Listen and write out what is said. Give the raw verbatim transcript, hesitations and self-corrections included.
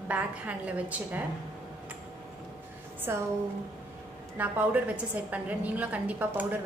Back handle வச்சுட்டேன். So நான் powder வச்சு செட் பண்ணுறேன். நீங்களும் கண்டிப்பாக பவுடர்.